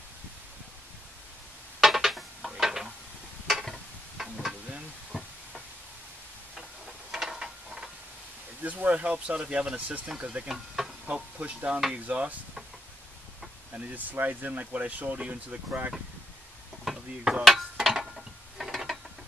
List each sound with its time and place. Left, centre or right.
1.8 s a sound: centre
4.2 s stir: centre
5.1 s a sound: centre
7.1 s mechanisms: centre
8.6 s speech: right
9.8 s speech: right
10.0 s speech: right
13.7 s speech: right
16.8 s a sound: centre
18.1 s mechanisms: centre